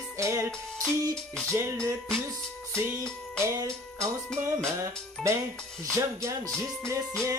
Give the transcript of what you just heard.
Elle qui gèle le plus, c'est elle en ce moment. Ben, je regarde juste le ciel.